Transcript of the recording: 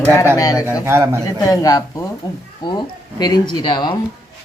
காரமாக இருக்கும். இது தேங்காய்ப்பூ, உப்பு, பெருஞ்சீரகம்.